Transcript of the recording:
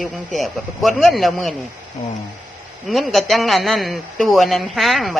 อยู่กรุงเทพก็ไปกดเงินแล้วมื้อนี้ อ๋อ เงินก็จังอันนั้นตู้อันนั้นห้าง